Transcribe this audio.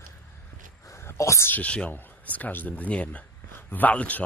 Ostrzysz ją z każdym dniem. Walczą.